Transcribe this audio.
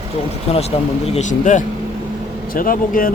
조금 불편하시다는 분들이 계신데, 제가 보기에는.